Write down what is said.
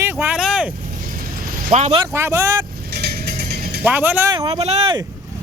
ขวาเลย ขวาเบิร์ดขวาเบิร์ด ขวาเบิร์ดเลยขวาเบิร์ดเลย